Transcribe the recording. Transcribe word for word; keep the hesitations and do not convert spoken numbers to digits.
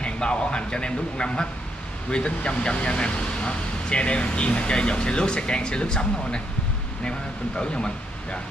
Hàng bao bảo hành cho anh em đúng một năm hết, uy tín trăm trăm nha anh em. Đó. Xe đây là chuyên là chơi dòng xe lướt, xe can, xe lướt sóng thôi nè, anh em tin tưởng cho mình. Dạ.